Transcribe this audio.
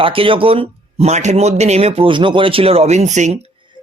তাকে যখন মাঠের মধ্যে নেমে প্রশ্ন করেছিল রবিন সিং,